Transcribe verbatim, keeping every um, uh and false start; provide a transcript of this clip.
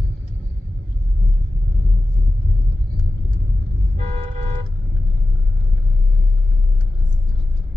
(no speech)